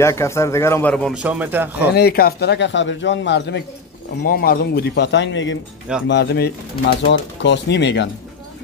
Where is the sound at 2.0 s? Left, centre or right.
Left.